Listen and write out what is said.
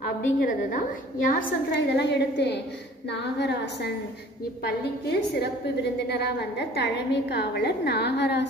அப்படிங்கிறது தான் யார் சொல்கிறா இதெல்லாம் எடுத்து? நாகராசன். இப்பள்ளிக்கு சிறப்பு விருந்தினராக வந்த தலைமை காவலர் நாகராசன்.